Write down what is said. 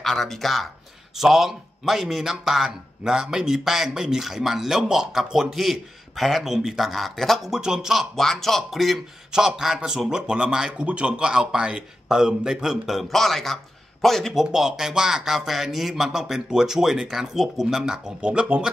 อาราบิก้า 2ไม่มีน้ำตาลนะไม่มีแป้งไม่มีไขมันแล้วเหมาะกับคนที่แพ้นมอีกต่างหากแต่ถ้าคุณผู้ชมชอบหวานชอบครีมชอบทานผสมรสผลไม้คุณผู้ชมก็เอาไปเติมได้เพิ่มเติมเพราะอะไรครับเพราะอย่างที่ผมบอกไงว่ากาแฟนี้มันต้องเป็นตัวช่วยในการควบคุมน้ำหนักของผมและผมก็